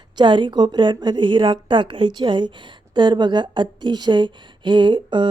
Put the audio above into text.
चारी कोपऱ्यांमध्ये ही राख टाकायची आहे. तर बघा, अतिशय हे.